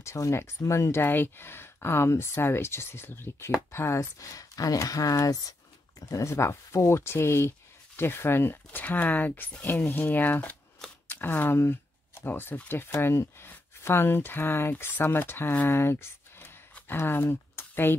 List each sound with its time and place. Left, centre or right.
0.0 s speech: left
1.0 s speech: left
6.3 s speech: left
11.1 s a sound: left
12.3 s speech: left